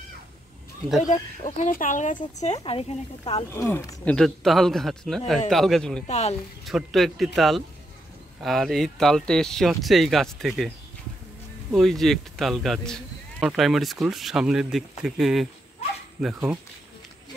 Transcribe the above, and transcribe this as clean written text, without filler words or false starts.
ওই দেখ, ওখানে তাল গাছ আছে, আর এখানে একটা তাল পড়ে আছে। এটা তাল গাছ না? হ্যাঁ, তাল গাছ বলে। তাল, ছোট্ট একটি তাল। আর এই তালটা এসছে হচ্ছে এই গাছ থেকে। ওই যে একটি তাল গাছ। আমার প্রাইমারি স্কুল সামনের দিক থেকে দেখো।